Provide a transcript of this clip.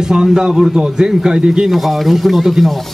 サンダーボルト前回できんのか、6の時の。